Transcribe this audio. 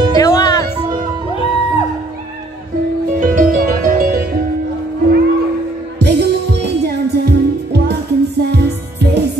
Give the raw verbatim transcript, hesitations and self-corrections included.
Ewas! Making my way downtown, walking fast, facing.